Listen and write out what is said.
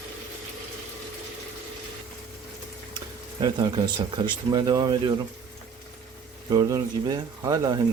Evet arkadaşlar, karıştırmaya devam ediyorum. Gördüğünüz gibi hala henüz